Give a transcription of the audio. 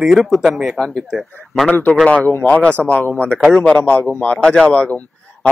இருப்பு தன்மையை காண்பித்து மணல் துகளாகவும் ஆகாசமாகவும் அந்த கழுமரமாகவும் ராஜாவாகவும்.